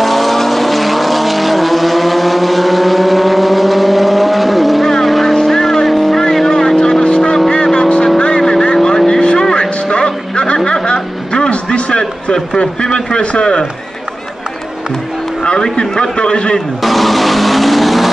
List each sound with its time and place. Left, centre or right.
0.0 s vehicle: centre
4.8 s vehicle: centre
6.3 s vehicle: centre
9.4 s music: left
12.5 s a sound: left
13.2 s run: left
15.4 s a sound: left
16.8 s vehicle: centre